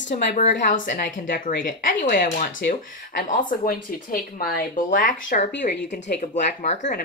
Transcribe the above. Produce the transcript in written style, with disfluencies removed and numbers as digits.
To my birdhouse, and I can decorate it any way I want to. I'm also going to take my black Sharpie, or you can take a black marker, and I'm